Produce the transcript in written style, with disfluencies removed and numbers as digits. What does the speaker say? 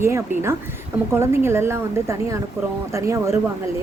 ஏன் அப்படின்னா நம்ம குழந்தைங்களெல்லாம் வந்து தனியாக அனுப்புகிறோம், தனியாக வருவாங்க இல்லையா?